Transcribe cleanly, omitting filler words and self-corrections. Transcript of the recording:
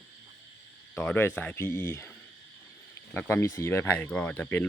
ต่อด้วยสาย PE แล้วก็มีสีใบไผ่ก็จะเป็น